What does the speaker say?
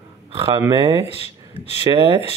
5, 6.